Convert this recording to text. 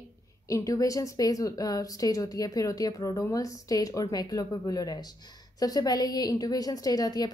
Intubation stage होती है, फिर होती है प्रोड्रोमल स्टेज और मैकुलोपैपुलर रैश। सबसे पहले ये इंट्यूबेशन स्टेज आती है।